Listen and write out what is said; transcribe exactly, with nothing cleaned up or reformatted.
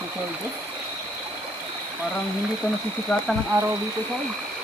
Soldier. Parang hindi to nasisikatan ng araw dito, Sol.